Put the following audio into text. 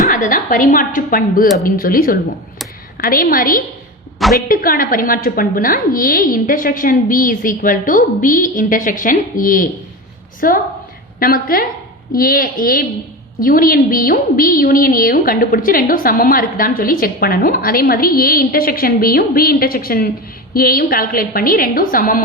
அதை தான் பரிமாற்று பண்பு அப்படின்னு சொல்லி சொல்லுவோம். அதே மாதிரி வெட்டுக்கான பரிமாற்று பண்புனா A intersection B is equal to B intersection A. So நமக்கு ஏ யூனியன் பியும் பி யூனியன் ஏயும் கண்டுபிடிச்சி ரெண்டும் சமமாக இருக்குதான்னு சொல்லி செக் பண்ணணும். அதே மாதிரி ஏ இன்டர்செக்ஷன் பியும் பி இன்டர்செக்ஷன் ஏயும் கால்குலேட் பண்ணி ரெண்டும் சமம்.